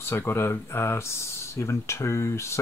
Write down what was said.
Also got a 726.